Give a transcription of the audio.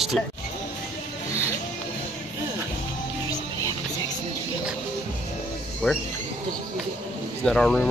There's somebody having sex in the jacuzzi. Where? The jacuzzi. Isn't that our room?